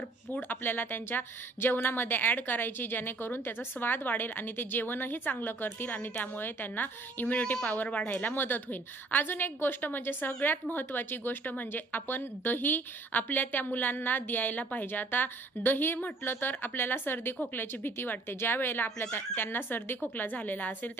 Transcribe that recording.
Food आपल्याला त्यांच्या जेवणामध्ये ॲड करायची, जेणेकरून त्याचा स्वाद वाढेल आणि ते जेवणही चांगलं करतील आणि त्यामुळे त्यांना इम्युनिटी पॉवर वाढायला मदत होईल. अजून एक गोष्ट म्हणजे सगळ्यात महत्त्वाची गोष्ट म्हणजे आपण दही आपल्या त्या मुलांना द्यायला पाहिजे. आता दही म्हटलं तर आपल्याला सर्दी खोकल्याची भीती वाटते. ज्या वेळेला आपल्या त्यांना सर्दी खोकला झालेला असेल.